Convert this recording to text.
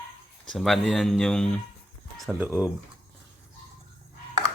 So, bali yan yung sa loob.